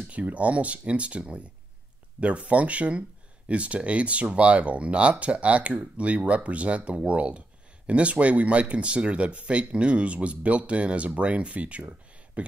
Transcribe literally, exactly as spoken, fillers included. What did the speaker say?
Execute almost instantly. Their function is to aid survival, not to accurately represent the world. In this way, we might consider that fake news was built in as a brain feature.